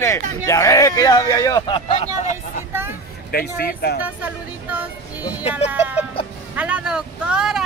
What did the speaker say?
Ya ves que ya sabía yo. Doña Deisita. Deisita. Saluditos. Y a la doctora.